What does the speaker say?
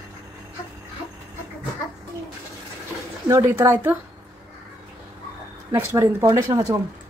ನೋಡ್ರಿ, ಈ ಥರ ಆಯಿತು. ನೆಕ್ಸ್ಟ್ ಬರ್ರಿ, ಫೌಂಡೇಶನ್ ಹಚ್ಕೊಂಬ.